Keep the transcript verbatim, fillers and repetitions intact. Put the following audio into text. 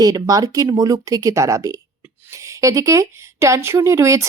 মার্কিন মুলুক থেকে তাড়াবে। এদিকে টেনশনে রয়েছে।